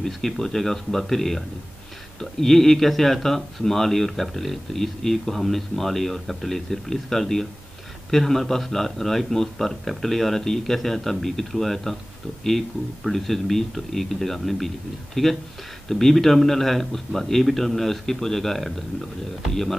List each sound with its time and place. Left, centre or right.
0.0 s speech: centre